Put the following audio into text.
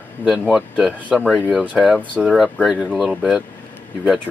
than what some radios have, so they're upgraded a little bit. You've got your